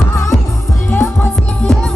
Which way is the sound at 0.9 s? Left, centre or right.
Left.